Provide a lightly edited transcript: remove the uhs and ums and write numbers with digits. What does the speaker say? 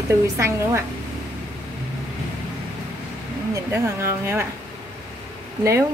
Tươi xanh đúng không ạ? Nhìn rất là ngon nha các bạn. Nếu